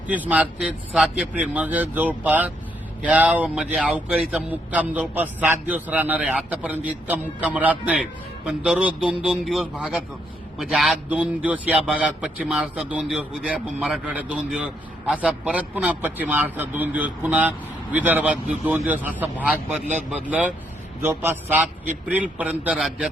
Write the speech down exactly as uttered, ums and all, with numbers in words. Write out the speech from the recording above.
तीस मार्च ते सात एप्रिल म्हणजे जवळपास या म्हणजे अवकाळीचा मुक्काम जवळपास सात दिवस राहणार आहे. आतापर्यंत इतका मुक्काम राहत नाही, पण दररोज दोन दोन दिवस भागात, म्हणजे आज दोन दिवस या भागात पश्चिम महाराष्ट्रात दोन दिवस, उद्या मराठवाड्यात दोन दिवस, असा परत पुन्हा पश्चिम महाराष्ट्रात दोन दिवस, पुन्हा विदर्भात दोन दिवस, असा भाग बदलत बदलत जवळपास सात एप्रिल पर्यंत राज्यात.